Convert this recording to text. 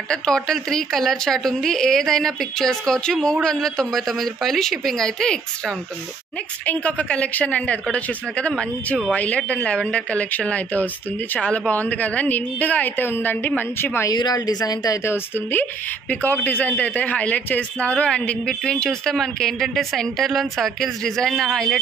Total 3 colour chart ఉంది, ఏదైనా pick చేసుకోవచ్చు. 399 రూపాయలు, షిప్పింగ్ అయితే ఎక్స్ట్రా ఉంటుంది. నెక్స్ట్ ఇంకొక కలెక్షన్ అండి, అది కూడా చూస్తున్నారు కదా, మంచి violet and lavender collection అయితే వస్తుంది. చాలా బాగుంది కదా, నిండుగా అయితే ఉందండి. మంచి మయూరాల్ డిజైన్తో అయితే వస్తుంది, పికాక్ డిజైన్తో అయితే హైలైట్ చేస్తున్నారు. And in between చూస్తే మనకి ఏంటంటే సెంటర్లో circles design highlight.